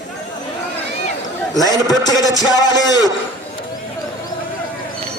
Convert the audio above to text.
Line పూర్తిగా touch కావాలి.